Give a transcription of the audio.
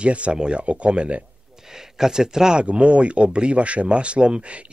Djeca moja oko mene. Kad se trag moj oblivaše maslom.